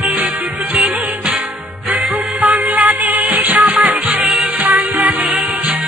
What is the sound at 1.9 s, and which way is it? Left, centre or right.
Music, centre.